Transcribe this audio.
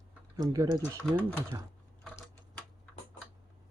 연결해 주시면 되죠.